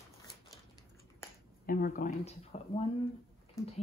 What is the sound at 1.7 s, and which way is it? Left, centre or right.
Speech, left.